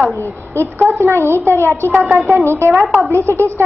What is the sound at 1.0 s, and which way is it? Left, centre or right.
Speech, right.